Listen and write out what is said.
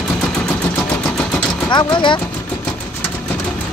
Không nữa kìa.